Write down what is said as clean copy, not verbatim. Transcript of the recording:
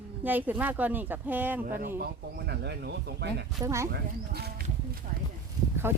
ใหญ่ขึ้นมากกว่านี้กับแพงกว่านี้ ปองมันนั่นเลยหนูส่งไปน่ะ ตรงไหน เขา